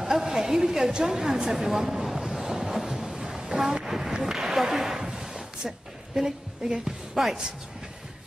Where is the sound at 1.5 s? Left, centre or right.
Centre.